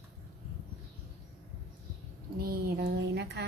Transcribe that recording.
นี่เลยนะคะ